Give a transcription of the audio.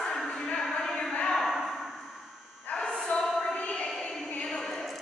Because you're not running your mouth. That was so pretty, I can't even handle it.